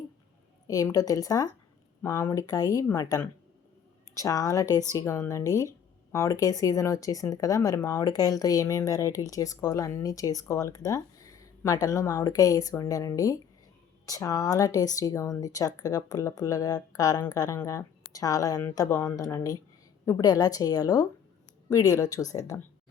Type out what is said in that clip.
ఏమిటో తెలుసా? మామిడికాయ మటన్. చాలా టేస్టీగా ఉందండి. మామిడికాయ సీజన్ వచ్చేసింది కదా, మరి మామిడికాయలతో ఏమేమి వెరైటీలు చేసుకోవాలో అన్నీ చేసుకోవాలి కదా. మటన్లో మామిడికాయ వేసి వండానండి. చాలా టేస్టీగా ఉంది. చక్కగా పుల్ల పుల్లగా, కారం కారంగా చాలా ఎంత బాగుందోనండి. ఇప్పుడు ఎలా చేయాలో వీడియోలో చూసేద్దాం.